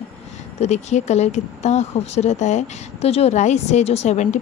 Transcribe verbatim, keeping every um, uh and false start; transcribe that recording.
तो देखिए कलर कितना खूबसूरत आया। तो जो राइस है जो सेवेंटी।